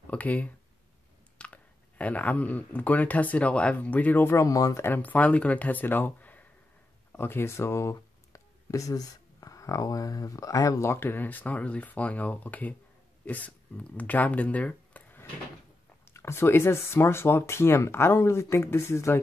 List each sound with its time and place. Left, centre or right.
0.1 s speech: left
4.3 s speech: left
4.7 s speech: left
10.8 s speech: left
16.1 s speech: left